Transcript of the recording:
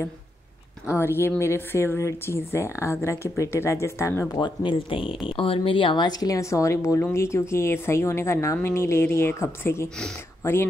और ये मेरे फेवरेट चीज़ है आगरा के पेठे, राजस्थान में बहुत मिलते हैं ये। और मेरी आवाज़ के लिए मैं सॉरी बोलूँगी क्योंकि ये सही होने का नाम ही नहीं ले रही है कब से की। और ये।